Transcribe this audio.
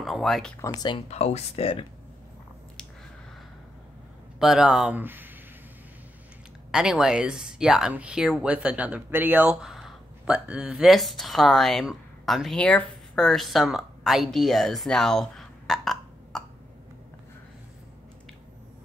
Don't know why I keep on saying posted. But, anyways, yeah, I'm here with another video, but this time, I'm here for some ideas. Now,